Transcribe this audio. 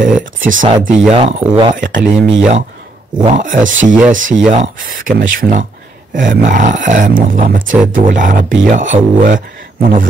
اقتصادية وإقليمية وسياسية كما شفنا مع منظمة الدول العربية أو منظمة.